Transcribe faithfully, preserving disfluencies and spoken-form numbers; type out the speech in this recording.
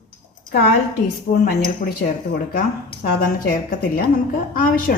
കാൽ ടീസ്പൂൺ മഞ്ഞൾപ്പൊടി ചേർത്ത് കൊടുക്കാം. സാധാരണ ചേർക്കത്തില്ല, നമുക്ക് ആവശ്യം.